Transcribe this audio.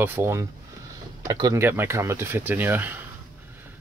Phone. I couldn't get my camera to fit in here.